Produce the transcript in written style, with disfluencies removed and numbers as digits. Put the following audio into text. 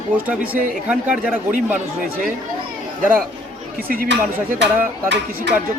Post অফিসে এখানকার যারা গরিব মানুষ রয়েছে, যারা কৃষিজীবী মানুষ আছে, তারা তাদের কৃষিকার্য।